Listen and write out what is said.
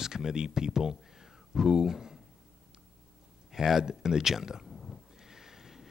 Committee people who had an agenda.